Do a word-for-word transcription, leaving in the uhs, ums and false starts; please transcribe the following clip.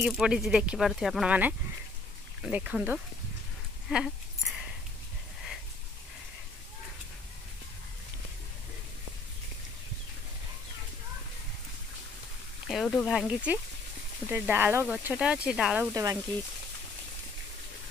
ପଡ଼ିଛି, ଦେଖିପାରୁଥିବେ ଆପଣମାନେ, ଦେଖନ୍ତୁ। ଏଇଠୁ ଭାଙ୍ଗିଛି ଗୋଟେ ଡାଳ, ଗଛଟା ଅଛି, ଡାଳ ଗୋଟେ ଭାଙ୍ଗି।